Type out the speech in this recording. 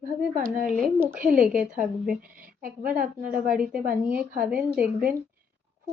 বানালে মুখে লেগে থাকবে। একবার আপনারা বাড়িতে বানিয়ে খাবেন, দেখবেন। খুব।